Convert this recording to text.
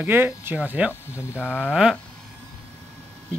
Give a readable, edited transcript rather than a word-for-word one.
주행하세요. 감사합니다.